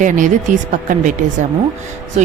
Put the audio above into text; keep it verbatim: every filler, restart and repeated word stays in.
అనేది తీసి పక్కన పెట్టేసాము. సో.